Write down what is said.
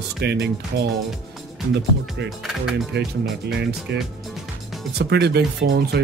Standing tall in the portrait orientation, not landscape. It's a pretty big phone, so